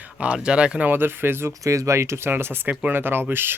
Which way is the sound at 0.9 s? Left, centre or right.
Right.